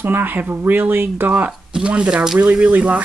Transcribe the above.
When I have really got one that I really, really like.